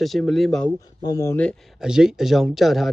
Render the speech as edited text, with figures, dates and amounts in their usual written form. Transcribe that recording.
ချက်ချင်းမလင်းပါဘူး။မှောင်မှောင်နဲ့အရိပ်အယောင်ကျထား။